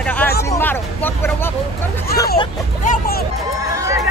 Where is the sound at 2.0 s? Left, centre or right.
Left.